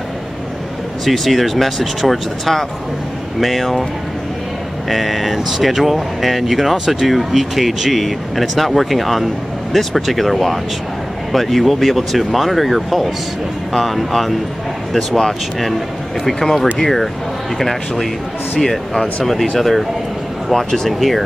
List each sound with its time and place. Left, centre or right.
1.0 s speech: centre
4.8 s speech: centre